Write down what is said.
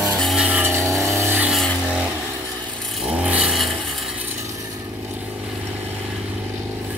(no speech)